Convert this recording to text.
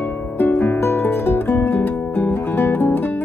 (no speech)